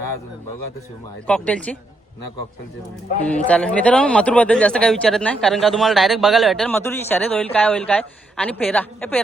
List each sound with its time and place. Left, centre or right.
1.3 s speech: centre
3.2 s speech: centre